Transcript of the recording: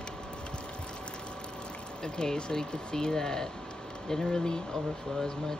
Okay, so you can see that didn't really overflow as much.